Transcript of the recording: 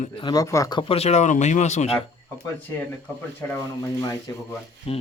અને બાપુ, આ ખપ્પર ચડાવવાનો મહિમા શું છે? આ ખપ્પર છે એટલે ખપ્પર ચડાવવાનો મહિમા છે ભગવાન.